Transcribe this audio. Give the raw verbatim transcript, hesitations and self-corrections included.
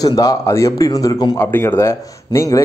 அது எப்படி இருந்திருக்கும் அப்படிங்கிறத நீங்களே.